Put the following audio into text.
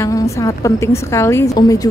Yang sangat penting sekali. Umi.